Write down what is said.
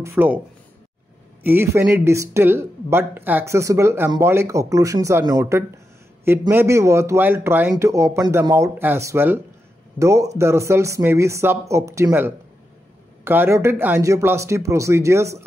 Flow. If any distal but accessible embolic occlusions are noted, it may be worthwhile trying to open them out as well, though the results may be suboptimal. Carotid angioplasty procedures